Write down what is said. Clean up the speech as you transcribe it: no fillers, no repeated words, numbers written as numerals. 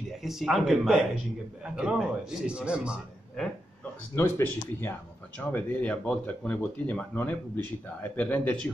Che sì, Anche il packaging è bello, no? Anche Il packaging, sì, non è male. Eh? No, noi specifichiamo, facciamo vedere a volte alcune bottiglie, ma non è pubblicità, è per renderci